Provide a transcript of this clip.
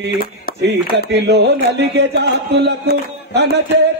చీకటిలో నలిగే జాతులకు తన చేతి.